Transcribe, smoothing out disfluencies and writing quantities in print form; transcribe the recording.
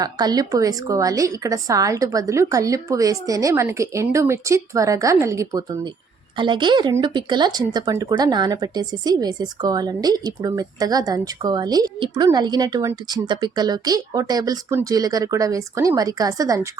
కల్లుప్పు వేసుకోవాలి. ఇక్కడ సాల్ట్ బదులు కల్లుప్పు వేస్తేనే మనకి ఎండుమిర్చి త్వరగా నలిగిపోతుంది. అలాగే 2 పిక్కల చింతపండు కూడా నానబెట్టేసేసి వేసేసుకోవాలండి. ఇప్పుడు మెత్తగా దంచుకోవాలి. ఇప్పుడు నలిగినటువంటి చింతపిక్కలోకి ఓ టేబుల్ స్పూన్ జీలకర్ర కూడా వేసుకొని మరి కాస్త దంచుకోవాలి.